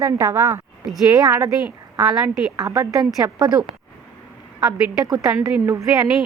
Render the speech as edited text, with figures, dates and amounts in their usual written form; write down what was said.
అంటావా? ఏ ఆడది అలాంటి అబద్ధం చెప్పదు. ఆ బిడ్డకు తండ్రి నువ్వే అని.